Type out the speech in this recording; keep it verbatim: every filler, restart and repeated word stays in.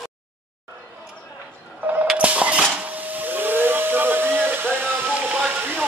Race nummer vier, zijn aanvoerder.